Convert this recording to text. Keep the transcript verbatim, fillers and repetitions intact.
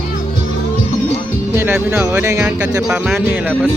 นี่แหละพี่น้องเอ้ยในงานก็จะประมาณนี้แหละ.